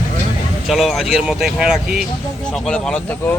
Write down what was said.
চলো আজকের মতো এখানে রাখি, সকলে ভালো থেকো।